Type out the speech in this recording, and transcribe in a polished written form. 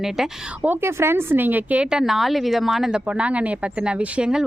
பண்ணிட்டேன். Okay friends, நீங்கள் கேட்ட 4 விதமான இந்த பொன்னாங்கண்ணியை பற்றின விஷயங்கள்.